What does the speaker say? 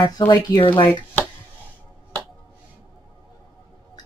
I feel like you're like,